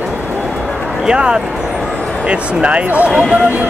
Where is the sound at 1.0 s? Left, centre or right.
Centre.